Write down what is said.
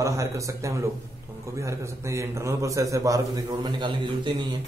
Higher कर सकते हैं हम लोग, तो उनको भी हायर कर सकते हैं। ये इंटरनल प्रोसेस है, बाहर रिक्रूटमेंट निकालने की जरूरत ही नहीं है।